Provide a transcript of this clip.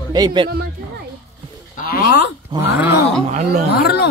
Ey, pero... Ah, Marlon. Marlon.